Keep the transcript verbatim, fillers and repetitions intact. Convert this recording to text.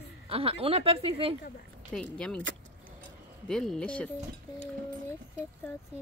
Ajá, una Pepsi, sí. Sí, yummy. Delicious.